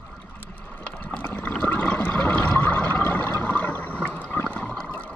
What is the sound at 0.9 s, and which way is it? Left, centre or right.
Water, centre.